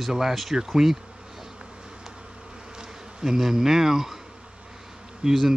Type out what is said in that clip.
The last year queen. And then now, using